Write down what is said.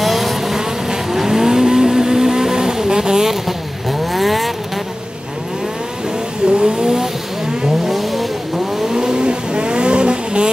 (no speech)